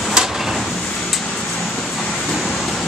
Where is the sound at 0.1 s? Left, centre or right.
Centre.